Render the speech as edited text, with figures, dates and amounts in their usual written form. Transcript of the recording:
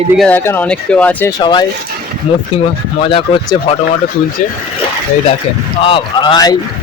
এদিকে দেখেন অনেক কেউ আছে, সবাই মস্তি মজা করছে, ফটো মটো তুলছে। এই দেখেন, ভাই।